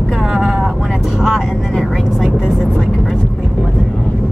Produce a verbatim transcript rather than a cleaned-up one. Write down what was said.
Uh, when it's hot and then it rains like this, it's like earthquake weather.